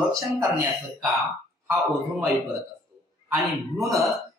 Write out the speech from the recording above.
संरक्षण करण्याचं काम हा ओझोन वायू करत असतो. आणि म्हणूनच.